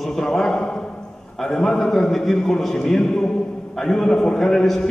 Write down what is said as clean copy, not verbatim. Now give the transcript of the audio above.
Su trabajo, además de transmitir conocimiento, ayudan a forjar el espíritu.